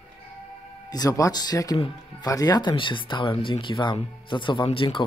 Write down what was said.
I zobaczcie, jakim wariatem się stałem dzięki wam, za co wam dziękuję.